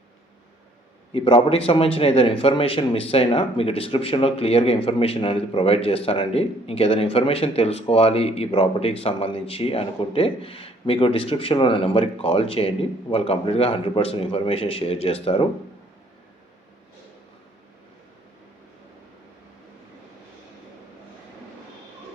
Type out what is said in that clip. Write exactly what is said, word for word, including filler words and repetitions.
ఈ ప్రాపర్టీకి సంబంధించిన ఏదైనా ఇన్ఫర్మేషన్ మిస్ అయినా మీకు డిస్క్రిప్షన్లో క్లియర్గా ఇన్ఫర్మేషన్ అనేది ప్రొవైడ్ చేస్తానండి. ఇంకేదైనా ఇన్ఫర్మేషన్ తెలుసుకోవాలి ఈ ప్రాపర్టీకి సంబంధించి అనుకుంటే మీకు డిస్క్రిప్షన్లో ఉన్న నెంబర్కి కాల్ చేయండి. వాళ్ళు కంప్లీట్గా hundred percent information share చేస్తారు.